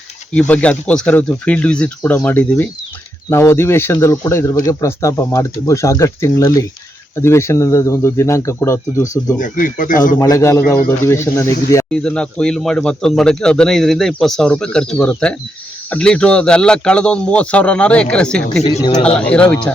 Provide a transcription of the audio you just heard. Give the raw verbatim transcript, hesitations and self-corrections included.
ಈ ಬಗ್ಗೆ ಅದಕ್ಕೋಸ್ಕರ ಇವತ್ತು ಫೀಲ್ಡ್ ವಿಸಿಟ್ ಕೂಡ ಮಾಡಿದ್ದೀವಿ. ನಾವು ಅಧಿವೇಶನದಲ್ಲೂ ಕೂಡ ಇದ್ರ ಬಗ್ಗೆ ಪ್ರಸ್ತಾಪ ಮಾಡ್ತೀವಿ. ಬಹುಶಃ ಆಗಸ್ಟ್ ತಿಂಗಳಲ್ಲಿ ಅಧಿವೇಶನದ ಒಂದು ದಿನಾಂಕ ಕೂಡ ಹತ್ತು ದಿವಸದ್ದು ಅದು ಮಳೆಗಾಲದ ಒಂದು ಅಧಿವೇಶನ ನಿಗದಿ. ಇದನ್ನ ಕೊಯ್ಲು ಮಾಡಿ ಮತ್ತೊಂದು ಮಾಡೋಕ್ಕೆ ಹದಿನೈದರಿಂದ ಇಪ್ಪತ್ತು ಸಾವಿರ ರೂಪಾಯಿ ಖರ್ಚು ಬರುತ್ತೆ. ಅಟ್ಲೀಸ್ಟ್ ಅದೆಲ್ಲ ಕಳೆದ ಒಂದು ಮೂವತ್ತು ಸಾವಿರನಾರು ಎಕರೆ ಸಿಗ್ತೀವಿ ಅಲ್ಲ ಇರೋ ವಿಚಾರ.